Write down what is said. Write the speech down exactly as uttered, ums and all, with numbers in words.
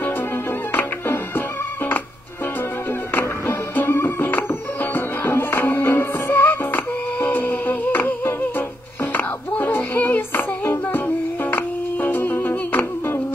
I'm feeling sexy. I wanna hear you say my name.